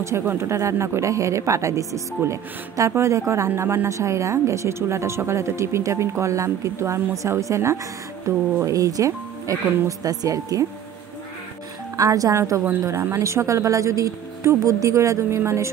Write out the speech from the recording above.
মুছের ঘন্টটা রান্না করে হেরে পাঠাই দিছি স্কুলে। তারপরে দেখো রান্না বান্না সাইরা গ্যাসের চুলাটা সকালে তো টিফিন টাফিন করলাম, কিন্তু আর মোছা হইছে না, তো এই যে এখন মুছতাছি আর কি। আর জানো তো বন্ধুরা, মানে সকালবেলা যদি একটু বুদ্ধি করে তুমি মানে।